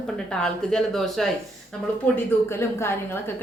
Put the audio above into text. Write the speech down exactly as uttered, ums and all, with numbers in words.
കേട്ടോ. ആൾക്ക് ജലദോഷമായി. നമ്മൾ പൊടി തൂക്കലും കാര്യങ്ങളൊക്കെ.